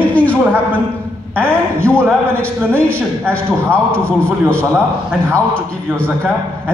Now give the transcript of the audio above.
Things will happen and you will have an explanation as to how to fulfill your salah and how to give your zakah.